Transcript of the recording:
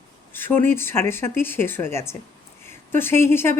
শনির সাড়ে সাতি শেষ হয়ে গেছে। তো সেই হিসাবে।